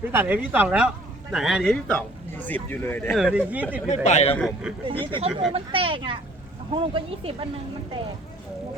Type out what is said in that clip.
พี่ตัดF22แล้ว ไหนอ่ะF22 20อยู่เลยเนี่ย เออดิ20 ไม่ไปแล้วผม ของหนูมันแตกอ่ะของหนูก็20อันนึงมันแตก